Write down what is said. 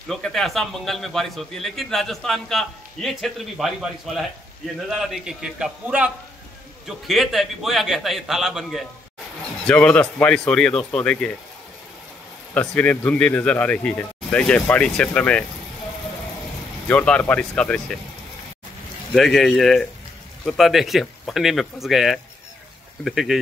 लोग कहते हैं असम बंगाल में बारिश होती है, लेकिन राजस्थान का ये क्षेत्र भी भारी बारिश वाला है। ये नज़ारा देखिए खेत का, पूरा जो खेत है अभी बोया गया था ये तालाब बन गया है। जबरदस्त बारिश हो रही है दोस्तों, देखिए तस्वीरें धुंधली नजर आ रही है। देखिए पहाड़ी क्षेत्र में जोरदार बारिश का दृश्य। देखिए ये कुत्ता देखिए पानी में फंस गया है। देखिए।